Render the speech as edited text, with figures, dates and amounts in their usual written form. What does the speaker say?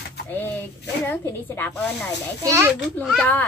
Thì bé lớn thì đi xe đạp ơn rồi để chú rước luôn cho.